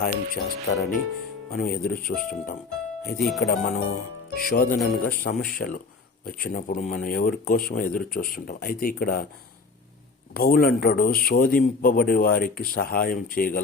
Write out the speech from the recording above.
సహాయం చేస్తారని మనం ఎదురు చూస్తుంటాం. అయితే ఇక్కడ మనం శోధనగా సమస్యలు వచ్చినప్పుడు మనం ఎవరి కోసం ఎదురు చూస్తుంటాం. అయితే ఇక్కడ పౌలు అంటాడు, శోధింపబడి వారికి సహాయం చేయగల.